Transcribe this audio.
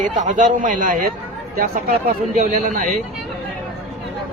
हजारो महिला आहेत, त्या सकाळपासून जेवलेल्या नाही.